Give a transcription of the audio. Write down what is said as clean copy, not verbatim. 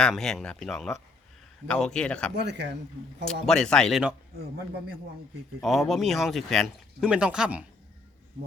ามแห้งนะพี่น้องเนาะเอาโอเคนะครับ บ่ได้แขวนเพราะว่า บ่ได้ใส่เลยเนาะ เออมันบ่มีห่วงที่ อ๋อบ่มีห้องสิแขวนคือเป็นทองคำ